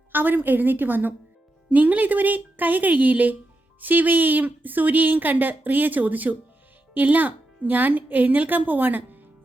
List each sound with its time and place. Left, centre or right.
0.1 s a woman's voice: right
1.7 s a woman's voice: right